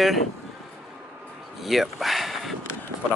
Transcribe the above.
Yep.